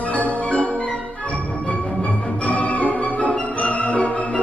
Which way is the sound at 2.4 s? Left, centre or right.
Left.